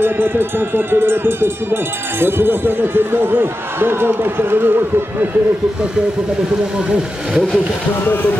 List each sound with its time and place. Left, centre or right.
0.0 s speech: right
8.0 s speech: left